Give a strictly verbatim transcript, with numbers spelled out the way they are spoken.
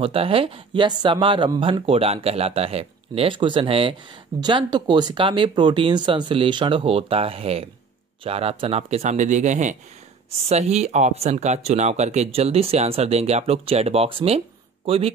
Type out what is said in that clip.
होता है या समारंभन कोडान कहलाता है। नेक्स्ट क्वेश्चन है, जंतु कोशिका में प्रोटीन संश्लेषण होता है। चार ऑप्शन आपके सामने दिए गए हैं, सही ऑप्शन का चुनाव करके जल्दी से आंसर देंगे आप लोग चैट बॉक्स में। कोई भी।